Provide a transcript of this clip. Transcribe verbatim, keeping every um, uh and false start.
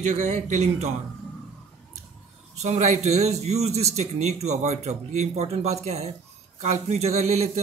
जगह है टेलिंगटन। Some writers use this technique to avoid trouble. ये इंपॉर्टेंट बात क्या है, काल्पनिक जगह ले लेते हैं।